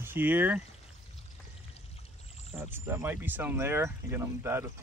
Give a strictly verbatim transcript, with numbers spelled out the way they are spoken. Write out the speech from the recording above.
Here, that's, that might be some there. Again, I'm bad with